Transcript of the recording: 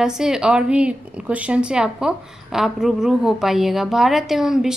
से और भी क्वेश्चन से आप रूबरू हो पाइएगा। भारत एवं